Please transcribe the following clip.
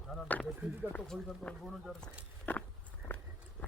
나는 메시지가 또 거기서 또 노는 줄 알았어.